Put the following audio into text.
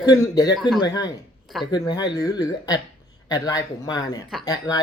เดี๋ยวจะขึ้นไว้ให้ ค่ะ จะขึ้นไว้ให้หรือ add ไลน์ผมมาเนี่ย ค่ะ add ไลน์.